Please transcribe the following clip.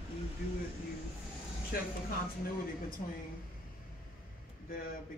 You do it, you check for continuity between the